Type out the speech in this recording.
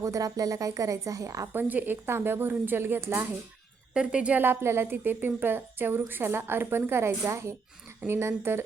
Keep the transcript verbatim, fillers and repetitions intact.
अगोदर आपल्याला काय करायचं आहे, आपण जे एक तांब्या भरून जल घेतला आहे तर ते जल आपल्याला तिथे पिंपळाच्या वृक्षाला अर्पण करायचं आहे. आणि नंतर.